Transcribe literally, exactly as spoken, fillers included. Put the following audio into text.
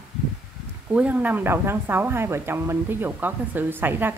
Cuối tháng năm đầu tháng sáu hai vợ chồng mình thí dụ có cái sự xảy ra.